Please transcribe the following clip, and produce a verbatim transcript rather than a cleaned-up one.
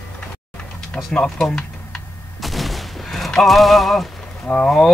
That's not a pump. Ah! Oh.